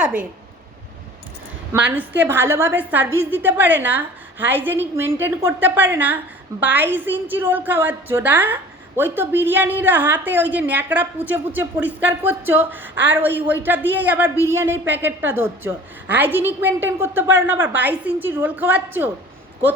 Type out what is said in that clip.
খাবে? মানুষকে ভালোভাবে সার্ভিস দিতে পারে না, হাইজেনিক মেনটেন করতে পারে না, 22 ইঞ্চি রোল খাওয়াচ্ছ না? ওই তো বিরিয়ানির হাতে ওই যে ন্যাকড়া পুছে পুছে পরিষ্কার করছো, আর ওইটা দিয়েই আবার বিরিয়ানির প্যাকেটটা ধরছো। হাইজিনিক মেনটেন করতে পারো না, আবার 22 ইঞ্চি রোল খাওয়াচ্ছ।